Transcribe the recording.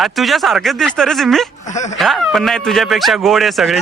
तुझ्यासारखंच दिसतं रे सिम्मी. हा, पण नाही, तुझ्यापेक्षा गोड आहे सगळे.